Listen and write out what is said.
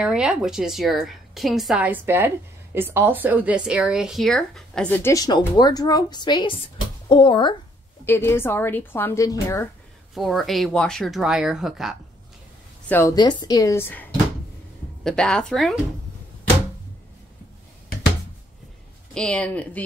Area, which is your king size bed, is also this area here as additional wardrobe space, or it is already plumbed in here for a washer dryer hookup. So this is the bathroom in the